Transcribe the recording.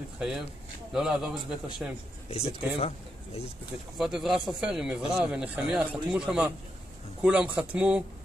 התחייב לא לעזוב את בית השם. איזה תקופה? בתקופת עזרא הסופר, עם עזרא ונחמיה, חתמו שמה, כולם חתמו.